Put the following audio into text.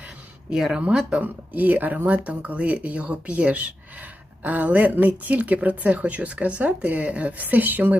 І ароматом, коли його п'єш. Але не тільки про це хочу сказати. Все, що ми